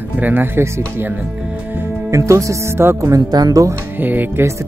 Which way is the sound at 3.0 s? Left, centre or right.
Right.